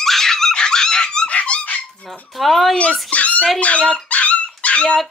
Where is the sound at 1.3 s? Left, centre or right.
Left.